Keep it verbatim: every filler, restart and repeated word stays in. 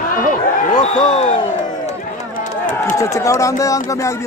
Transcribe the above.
ओहो, उत्कृष्ट चेकआउट हान्दै अङ्क म्याग्दी।